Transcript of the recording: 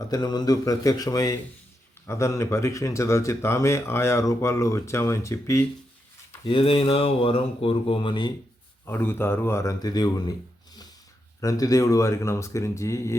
అతని ముందు ప్రత్యక్షమై అతన్ని పరీక్షించదలిచి తామే ఆయా రూపాల్లో వచ్చామని చెప్పి ఏదైనా వరం కోరుకోమని అడుగుతారు ఆ రంతిదేవుణ్ణి. రంతిదేవుడు వారికి నమస్కరించి,